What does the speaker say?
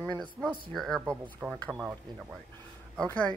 Minutes, most of your air bubbles are going to come out anyway. Okay,